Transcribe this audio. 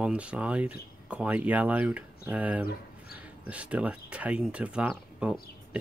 One side quite yellowed, there's still a taint of that, but